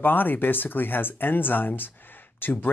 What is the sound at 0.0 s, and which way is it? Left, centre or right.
Speech, left.